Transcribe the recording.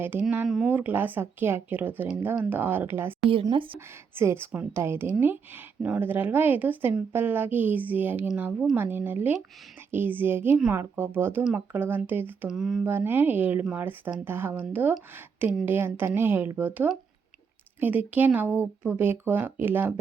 ಇದ್ದೀನಿ. ನಾನು 3 ಗ್ಲಾಸ್ ಅಕ್ಕಿ ಹಾಕಿರೋದ್ರಿಂದ ಒಂದು 6 ಗ್ಲಾಸ್ ನೀರನ್ನ ಸೇರಿಸ್ಕೊತಾ ಇದ್ದೀನಿ. ನೋಡಿದ್ರಲ್ವ, ಇದು ಸಿಂಪಲ್ಲಾಗಿ ಈಸಿಯಾಗಿ ನಾವು ಮನೆಯಲ್ಲಿ ಈಸಿಯಾಗಿ ಮಾಡ್ಕೋಬೋದು. ಮಕ್ಕಳಿಗಂತೂ ಇದು ತುಂಬಾ ಹೇಳಿ ಮಾಡಿಸಿದಂತಹ ಒಂದು ತಿಂಡಿ ಅಂತಲೇ ಹೇಳ್ಬೋದು. ಇದಕ್ಕೆ ನಾವು ಉಪ್ಪು ಬೇಕು ಇಲ್ಲ.